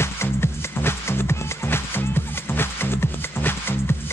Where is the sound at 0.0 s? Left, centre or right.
Left.